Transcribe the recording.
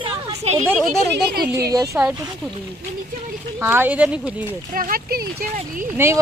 उधर उधर उधर खुली हुई है, साइड पे नहीं खुली हुई। हाँ, इधर नहीं खुली हुई है। राहत के नीचे वाली। नहीं।